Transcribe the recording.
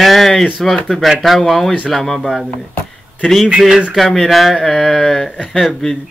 मैं इस वक्त बैठा हुआ हूँ इस्लामाबाद में। 3 फेज़ का मेरा।